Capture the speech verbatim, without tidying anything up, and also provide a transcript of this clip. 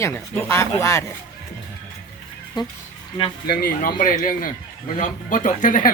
อย่างเนี่ยอูอาอูอาเนี่ย นะเรื่องนี้น้อมไม่ได้เรื่องนึงบ่ยอมบ่จบแท้ๆ.